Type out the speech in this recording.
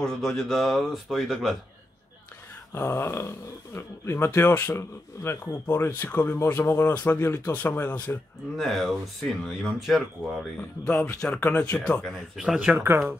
Možda dođe da stoji i da gleda. A, imate još nekog u porodici ko bi možda mogao da nasledi ili to samo jedan sin? Ne, sin, imam ćerku, ali... Dobro, ćerka neće to. Neće. Šta ćerka?